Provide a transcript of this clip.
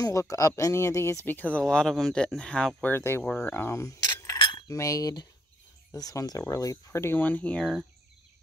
Look up any of these because a lot of them didn't have where they were made. This one's a really pretty one here.